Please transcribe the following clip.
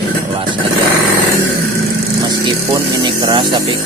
Las aja. Meskipun ini keras, tapi.